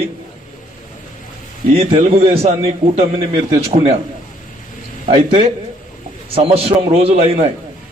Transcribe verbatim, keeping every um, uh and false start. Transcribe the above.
ఈ తెలుగుదేశాన్ని, కూటమిని మీరు తెచ్చుకున్నారు. అయితే సంవత్సరం రోజులు అయినాయి.